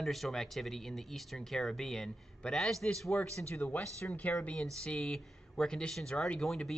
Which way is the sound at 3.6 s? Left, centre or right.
Left.